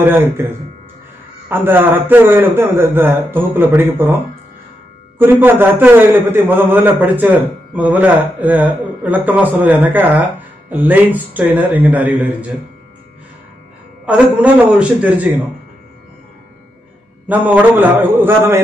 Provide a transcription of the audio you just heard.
இருக்கிறது. அந்த ரத்த வகைகளை பற்றி இந்த தொகுப்புல படிக்க போறோம். குறிப்பா அந்த ரத்த வகைகளை பத்தி முதல்ல படிச்சவர், முதல்ல விளக்கமா சொன்னது என்னக்கா லைன்ஸ்டைனர் என்கின்ற அறிவியல் அறிஞர். அதுக்கு முன்னால் நம்ம ஒரு விஷயம் தெரிஞ்சுக்கணும். நம்ம உடம்புல உதாரணமா